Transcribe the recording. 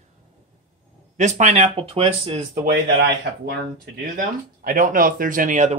This pineapple twist is the way that I have learned to do them. I don't know if there's any other